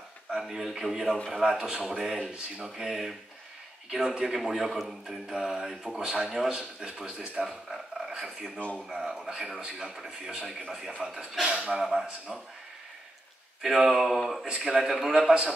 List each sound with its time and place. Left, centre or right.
0.3 s a man's voice: centre
7.4 s a sound: centre
8.8 s a man's voice: centre
13.6 s a man's voice: centre
15.1 s a man's voice: centre